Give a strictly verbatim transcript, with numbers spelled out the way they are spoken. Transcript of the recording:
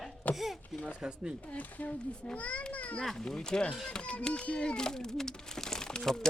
কি মাছ খাসনি? দুইটা। সব।